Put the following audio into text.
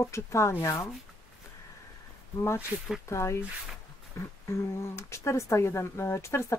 Czytania macie tutaj 401, 400.